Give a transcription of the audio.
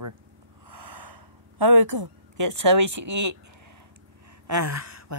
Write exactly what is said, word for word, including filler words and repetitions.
I'm gonna go get something to eat. Ah, bye.